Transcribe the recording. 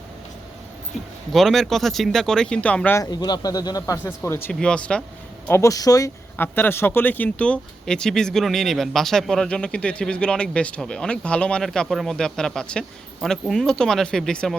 গরমের কথা চিন্তা করে কিন্তু আমরা এগুলো আপনাদের জন্য পারচেস করেছি। ভিউয়ার্সরা, অবশ্যই আপনারা সকলে কিন্তু এই থ্রি পিসগুলো নিয়ে নেবেন। বাসায় পরার জন্য কিন্তু এই থ্রি পিসগুলো অনেক বেস্ট হবে। অনেক ভালো মানের কাপড়ের মধ্যে আপনারা পাচ্ছেন, অনেক উন্নত মানের ফেব্রিক্সের মধ্যে।